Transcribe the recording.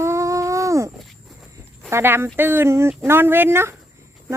ง ตาดำตื่นนอนเว้นเนาะ